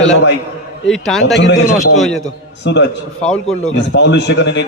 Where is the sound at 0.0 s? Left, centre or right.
Left.